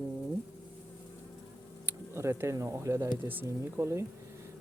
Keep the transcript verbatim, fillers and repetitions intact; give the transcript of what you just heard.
Ретельно оглядайте сім'ї, коли.